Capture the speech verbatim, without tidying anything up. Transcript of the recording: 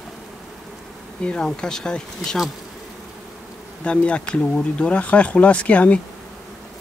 Ин рамкаш хай ишам дами як киловорӣ дора. Хай, хулас ки ҳами.